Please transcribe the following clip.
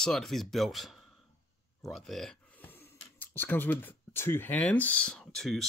Side of his belt right there. Also comes with two hands, two